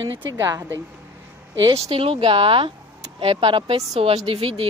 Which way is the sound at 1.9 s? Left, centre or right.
Right.